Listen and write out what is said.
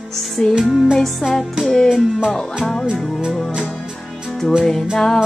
Xin mây sẽ thêm màu áo lụa, tuổi nào.